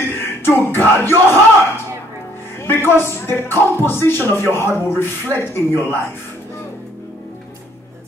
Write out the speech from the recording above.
To guard your heart. Because the composition of your heart will reflect in your life.